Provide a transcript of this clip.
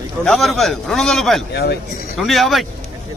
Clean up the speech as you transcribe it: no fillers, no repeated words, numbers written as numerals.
50 రూపాయలు, 200 రూపాయలు, 250.